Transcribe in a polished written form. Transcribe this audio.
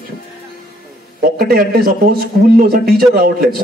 ఒక్కటే అంటే సపోజ్ స్కూల్లో సార్ టీచర్ రావట్లేదు.